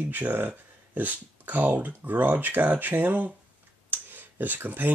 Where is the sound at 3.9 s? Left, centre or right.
Right.